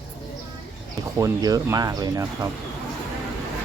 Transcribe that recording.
คนเยอะมากเลยนะครับ